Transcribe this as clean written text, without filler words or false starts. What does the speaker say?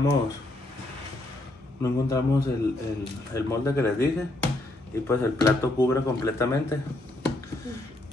No encontramos el molde que les dije. Y pues el plato cubre completamente.